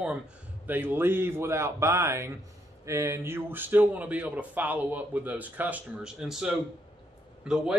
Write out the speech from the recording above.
They leave without buying, and you still want to be able to follow up with those customers. And so the way